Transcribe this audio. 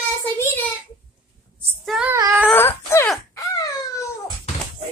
I beat it. Stop. Ow.